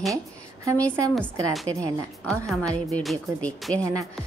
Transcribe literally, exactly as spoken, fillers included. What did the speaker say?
हैं। हमेशा मुस्कुराते रहना और हमारे वीडियो को देखते रहना।